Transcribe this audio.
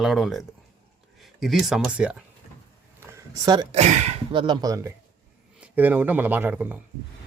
వెలగడం లేదు. ఇది సమస్య. సరే వెళ్దాం పదండి, ఏదైనా ఉంటే మళ్ళీ మాట్లాడుకుందాం.